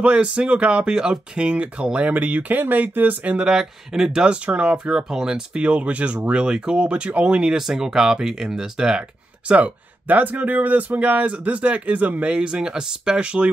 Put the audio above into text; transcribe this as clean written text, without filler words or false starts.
Play a single copy of King Calamity. You can make this in the deck, and it does turn off your opponent's field, which is really cool, but you only need a single copy in this deck. So that's going to do it for this one, guys. This deck is amazing, especially